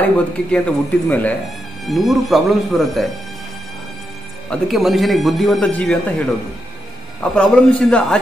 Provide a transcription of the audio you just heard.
ಬದುಕಕ್ಕೆ ಅಂತ ಹುಟ್ಟಿದ ಮೇಲೆ 100 ಪ್ರಾಬ್ಲಮ್ಸ್ ಬರುತ್ತೆ. ಅದಕ್ಕೆ ಮನುಷ್ಯನಿಗೆ ಬುದ್ಧಿವಂತ ಜೀವಿ ಅಂತ ಹೇಳೋದು. ಆ ಪ್ರಾಬ್ಲಮ್ಸಿಂದ.